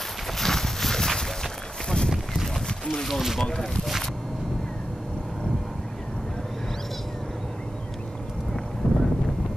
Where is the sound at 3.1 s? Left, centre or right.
Centre.